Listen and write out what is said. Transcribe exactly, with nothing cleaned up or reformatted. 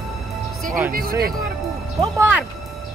Sei que não pegou até agora, burro. Ô, barba.